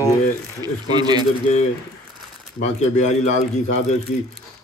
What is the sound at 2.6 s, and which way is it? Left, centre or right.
Speech, left.